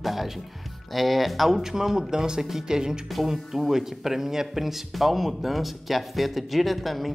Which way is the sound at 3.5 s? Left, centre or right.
Centre.